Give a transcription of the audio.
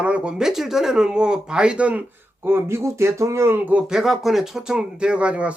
하고 며칠 전에는 뭐 바이든 그 미국 대통령 그 백악관에 초청되어 가지고.